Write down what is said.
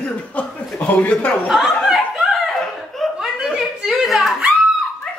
Oh, you better Oh my god! When did you do that?